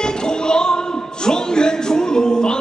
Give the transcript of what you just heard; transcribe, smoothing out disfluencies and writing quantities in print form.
屠龙，中原逐鹿。